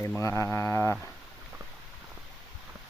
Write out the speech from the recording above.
May mga.